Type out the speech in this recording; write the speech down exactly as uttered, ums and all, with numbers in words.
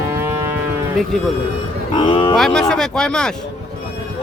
বিক্রি করবে। কয় মাস হবে? কয় মাস?